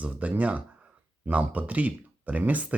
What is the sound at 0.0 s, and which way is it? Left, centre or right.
Speech, centre.